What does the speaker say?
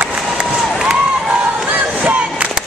Revolution!